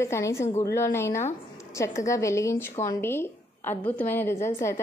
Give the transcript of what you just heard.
కనీసం గుడిలోనైనా చక్కగా వెలిగించుకోండి, అద్భుతమైన రిజల్ట్స్ అయితే.